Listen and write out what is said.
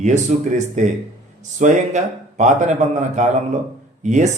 యేసుక్రీస్తే. స్వయంగా పాత నిబంధన కాలంలో.